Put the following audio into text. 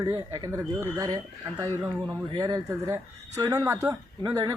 ಯಾಕಂದರೆ ದೇವ್ರು ಇದ್ದಾರೆ ಅಂತ ಇವ್ರು ನಮ್ಮ ಹಿರಿಯರು ಹೇಳ್ತಿದ್ರೆ. ಸೊ ಇನ್ನೊಂದು ಮಾತು, ಇನ್ನೊಂದು ಎರಡನೇ.